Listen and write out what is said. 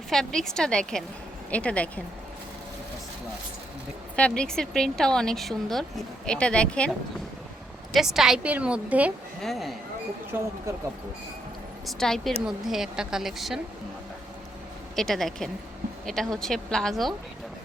ফ্যাব্রিক্সটা দেখেন, এটা দেখেন, ফ্যাব্রিক্সের প্রিন্টটাও অনেক সুন্দর। এটা দেখেন, এটা স্টাইপের মধ্যে। হ্যাঁ, খুব চমৎকার কাপড়। স্টাইপের মধ্যে একটা কালেকশন। এটা দেখেন, এটা হচ্ছে প্লাজো। এটা।